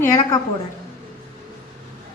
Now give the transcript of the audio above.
ஏலக்காய் பவுடர்.